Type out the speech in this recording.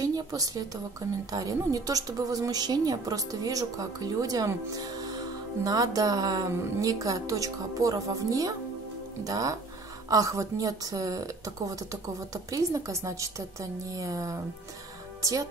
После этого комментария. Ну, не то чтобы возмущение, просто вижу, как людям надо некая точка опоры вовне, да. Ах, вот нет такого-то, такого-то признака, значит, это не те.